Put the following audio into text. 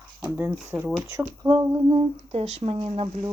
Один сирочок плавлений, теж мені на блюдо.